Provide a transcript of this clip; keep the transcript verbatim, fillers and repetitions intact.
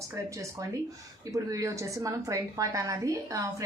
Subscribe చేసుకోండి. ఇప్పుడు video వచ్చేసి మనం ఫ్రంట్ పార్ట్ అనేది.